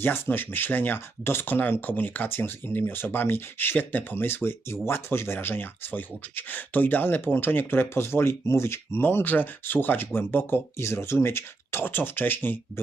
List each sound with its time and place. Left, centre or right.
0.0 s speech: left
9.0 s speech: left